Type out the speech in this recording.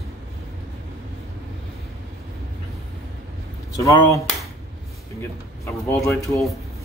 So tomorrow, you can get upper ball joint tool.